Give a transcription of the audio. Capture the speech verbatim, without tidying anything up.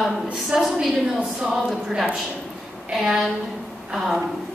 Um, Cecil B. DeMille saw the production and um,